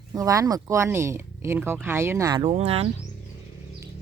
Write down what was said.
เมื่อวานเมื่อก่อนนี่ เห็นเขาขายอยู่หน้าโรงงาน